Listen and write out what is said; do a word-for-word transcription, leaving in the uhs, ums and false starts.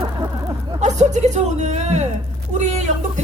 아, 솔직히 저 오늘 우리 영덕.